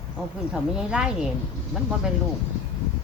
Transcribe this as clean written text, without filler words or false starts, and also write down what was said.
เอาพื้นเขาไม่ใช่ไล่นี่มันบ่แม่นลูก